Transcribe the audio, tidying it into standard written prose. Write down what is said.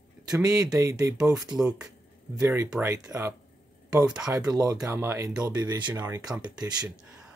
To me, they both look very bright. Both Hybrid Low Gamma and Dolby Vision are in competition.